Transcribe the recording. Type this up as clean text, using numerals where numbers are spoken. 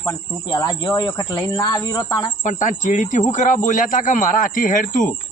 પણ તું પેલા ગયો એ વખત લઈને ના આવી રહ્યો તાણે. પણ તાન ચેડીથી શું કરવા બોલ્યા તા કે મારા હાથી હેડ તું?